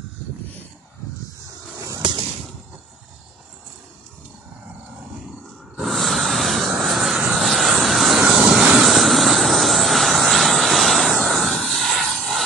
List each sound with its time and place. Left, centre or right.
5.8 s vehicle: centre
8.2 s vehicle: centre
8.8 s vehicle: centre